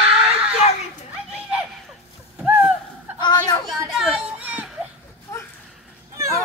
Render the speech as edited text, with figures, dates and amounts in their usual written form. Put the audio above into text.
I can't reach it. I made it! Oh no.